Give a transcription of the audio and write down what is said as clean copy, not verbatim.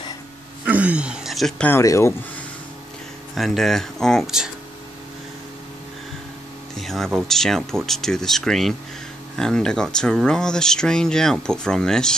I've just powered it up and arced the high voltage output to the screen, and I got a rather strange output from this.